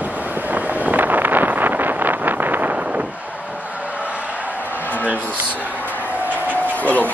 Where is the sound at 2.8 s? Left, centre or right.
Right.